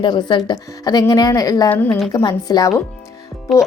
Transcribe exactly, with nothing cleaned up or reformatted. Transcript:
Result അതെങ്ങനെയാണ് ഉള്ളതെന്ന് നിങ്ങൾക്ക് മനസ്സിലാവും. അപ്പോൾ.